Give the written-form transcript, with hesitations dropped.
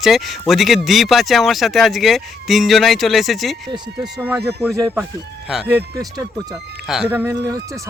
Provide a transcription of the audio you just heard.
ওদিকে দ্বীপ আছে আমার সাথে, আজকে তিনজনাই চলে এসেছি। শীতের সময় যে পরিযায়ী পাখি, হ্যাঁ। রেড ক্রেস্টেড পোচার, যেটা মেনলি হচ্ছে।